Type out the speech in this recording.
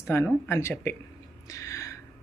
అని చెప్పి.